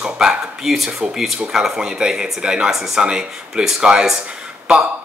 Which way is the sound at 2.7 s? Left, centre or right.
Centre.